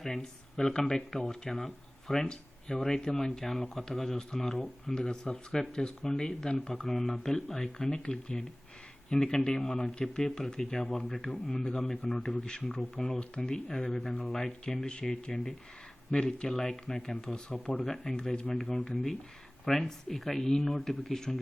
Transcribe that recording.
Friends, welcome back to our channel. Friends, ఎవరైతే మన channel కొత్తగా చూస్తున్నారో ముందుగా సబ్స్క్రైబ్ చేసుకోండి. దాని పక్కన ఉన్న బెల్ ఐకాన్ని క్లిక్ చేయండి. ఎందుకంటే మనం చెప్పే ప్రతి జాబ్ అప్డేట్ ముందుగా మీకు నోటిఫికేషన్ రూపంలో వస్తుంది. అదేవిధంగా లైక్ చేయండి, షేర్ చేయండి. మీరు ఇచ్చే లైక్ నాకు ఎంతో సపోర్ట్గా, ఎంకరేజ్మెంట్గా ఉంటుంది. ఫ్రెండ్స్, ఇక ఈ నోటిఫికేషన్.